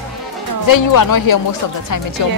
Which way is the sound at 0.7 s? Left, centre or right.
Left.